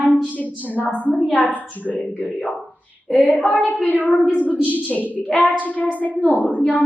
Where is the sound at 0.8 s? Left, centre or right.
Left.